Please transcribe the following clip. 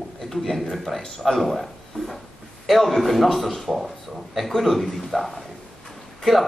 E tu vieni represso. Allora, è ovvio che il nostro sforzo è quello di evitare che la